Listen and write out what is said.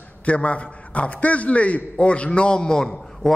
Και με αυτές λέει ως νόμον ο